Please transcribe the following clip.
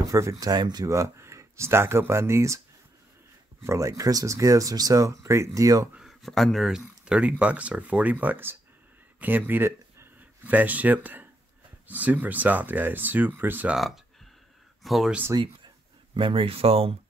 Perfect time to stock up on these for like Christmas gifts or so. Great deal for under 30 bucks or 40 bucks. Can't beat it. Fast shipped. Super soft, guys. Super soft. PolarSleep memory foam.